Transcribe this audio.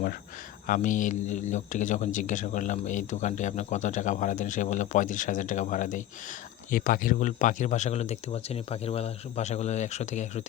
আমি এই লোকটিকে যখন জিজ্ঞাসা করলাম এই দোকানটি আপনি কত টাকা ভাড়া দেন, সে বললো 35,000 টাকা ভাড়া দেয়। এই পাখির বাসাগুলো দেখতে পাচ্ছেন, এই পাখির বাসাগুলো 100 থেকে 100।